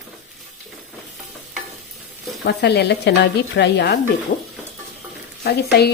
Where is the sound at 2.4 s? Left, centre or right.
Left.